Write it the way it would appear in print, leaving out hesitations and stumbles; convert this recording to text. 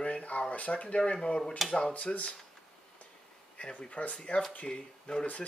We're in our secondary mode, which is ounces. And if we press the F key, notice this.